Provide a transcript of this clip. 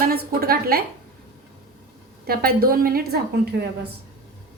कूट घातलाय, त्या पाय 2 मिनिट झाकून ठेवूया बस.